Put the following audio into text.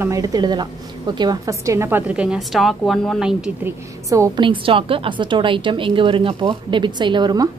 நம்ம எடுத்து எழுதலாம். ஓகேவா? ஃபஸ்ட்டு என்ன பார்த்துருக்கேங்க? Stock 1193. So opening stock அசட்டோட item எங்கே வருங்க? அப்போது டெபிட் சைடில் வருமா?